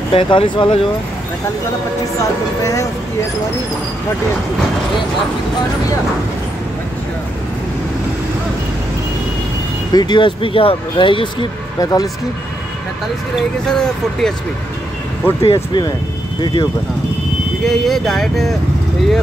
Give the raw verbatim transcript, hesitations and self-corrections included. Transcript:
पैंतालीस वाला जो है, पैंतालीस वाला पच्चीस साल पे है, उसकी है तुम्हारी thirty H P. आपकी दुकान है भैया? अच्छा। P T O H P क्या रहेगी इसकी? पैंतालीस की? पैंतालीस की रहेगी sir forty H P. Forty H P में P T O पर। हाँ, क्योंकि ये डायरेक्ट ये।